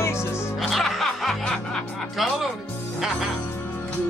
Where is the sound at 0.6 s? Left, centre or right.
Centre.